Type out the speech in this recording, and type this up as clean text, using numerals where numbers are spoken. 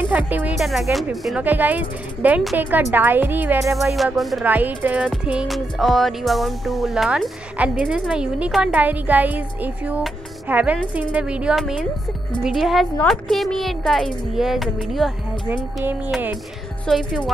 30 minutes and again 15. Okay guys, then take a diary wherever you are going to write things or you are going to learn. And this is my unicorn diary guys. If you haven't seen the video, means video has not came yet guys. Yes, the video hasn't came yet. So if you